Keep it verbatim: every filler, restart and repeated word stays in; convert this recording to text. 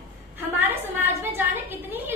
हमारे समाज में जाने कितनी ही।